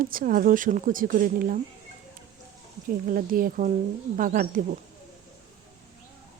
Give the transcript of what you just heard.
আর রসুন কুচি করে নিলাম। এগুলো দিয়ে এখন বাগার দেব।